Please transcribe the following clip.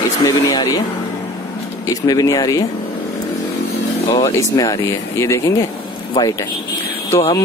इसमें भी नहीं आ रही है, इसमें भी नहीं आ रही है और इसमें आ रही है। ये देखेंगे वाइट है। तो हम।